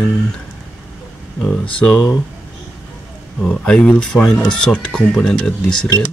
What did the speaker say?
And I will find a short component at this rail.